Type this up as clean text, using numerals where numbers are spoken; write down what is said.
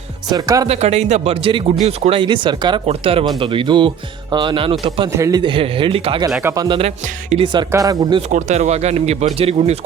ಸರ್ಕಾರದ ಕಡೆಯಿಂದ ಭರ್ಜರಿ ಗುಡ್ ನ್ಯೂಸ್ ಕೂಡ ಇಲ್ಲಿ ಸರ್ಕಾರ ಕೊಡ್ತಾ ಇರುವಂಥದ್ದು. ಇದು ನಾನು ತಪ್ಪಂತ ಹೇಳಲಿಕ್ಕಾಗಲ್ಲ. ಯಾಕಪ್ಪ ಅಂತಂದರೆ ಇಲ್ಲಿ ಸರ್ಕಾರ ಗುಡ್ ನ್ಯೂಸ್ ಕೊಡ್ತಾ ಇರುವಾಗ ನಿಮಗೆ ಭರ್ಜರಿ ಗುಡ್ ನ್ಯೂಸ್.